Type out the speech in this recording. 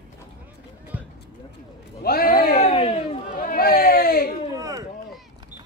喂喂。